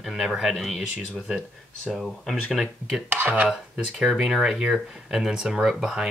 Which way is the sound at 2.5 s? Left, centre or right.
Centre.